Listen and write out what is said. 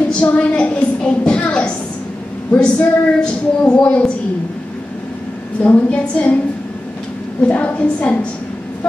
Vagina is a palace reserved for royalty. No one gets in without consent.